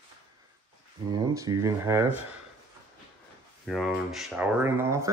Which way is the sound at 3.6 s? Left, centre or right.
Centre.